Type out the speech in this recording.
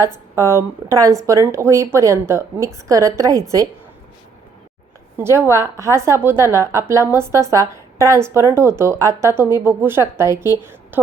Transparent होईपर्यंत mix करत राहायचे. जेव्हा हा साबुदाणा आपला मस्त असा ट्रान्सपरंट होतो, आता तुम्ही बघू शकताय की.